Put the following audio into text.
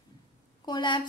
Collapse.